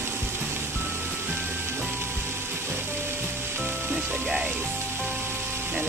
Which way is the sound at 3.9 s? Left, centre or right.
Centre.